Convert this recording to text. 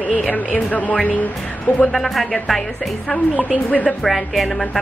a.m. in the morning. Pupunta na kagad tayo sa isang meeting with the brand. Kaya naman.